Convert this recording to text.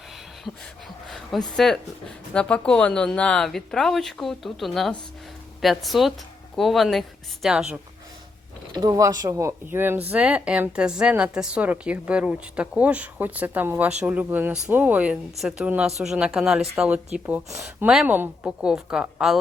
Ось це запаковано на відправочку. Тут у нас 500 кованих стяжок. До вашого UMZ, МТЗ на Т-40 їх беруть також, хоч це там ваше улюблене слово, це у нас уже на каналі стало типу мемом поковка, але.